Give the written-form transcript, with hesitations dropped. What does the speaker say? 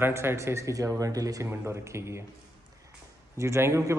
Front side से इसकी जो है वेंटिलेशन विंडो रखी गई है जी। ड्राइंग रूम के।